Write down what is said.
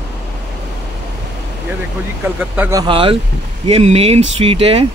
ये देखो जी कलकत्ता का हाल, ये मेन स्ट्रीट है।